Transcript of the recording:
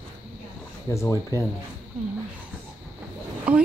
He has only pin. Oh.